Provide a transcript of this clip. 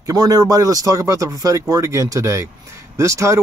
Good morning, everybody. Let's talk about the prophetic word again today. This title